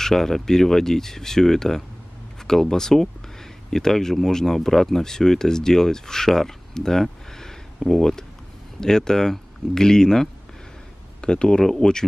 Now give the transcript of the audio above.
Шара переводить все это в колбасу, и также можно обратно все это сделать в шар, да. Вот. Это глина, которая очень